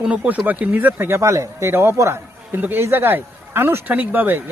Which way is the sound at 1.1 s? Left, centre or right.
Right.